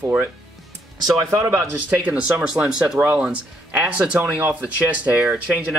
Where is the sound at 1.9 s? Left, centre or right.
Centre.